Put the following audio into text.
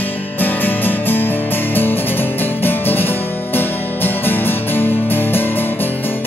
(no speech)